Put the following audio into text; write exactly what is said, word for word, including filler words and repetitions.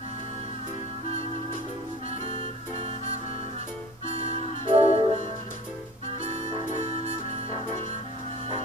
(no speech)